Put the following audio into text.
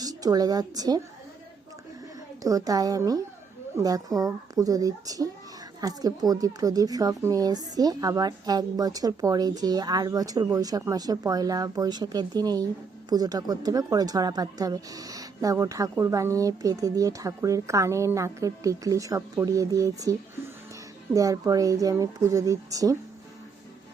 চলে যাচ্ছে, তো তাই আমি দেখো পুজো দিচ্ছি। আজকে প্রদীপ প্রদীপ সব নিয়ে এসেছি। আবার এক বছর পরে যে আর বছর বৈশাখ মাসে পয়লা বৈশাখের দিন এই পুজোটা করতে হবে, করে ঝরা পাততে হবে। দেখো ঠাকুর বানিয়ে পেতে দিয়ে ঠাকুরের কানের নাকের টিকলি সব পরিয়ে দিয়েছি। দেওয়ার পরে এই যে আমি পুজো দিচ্ছি।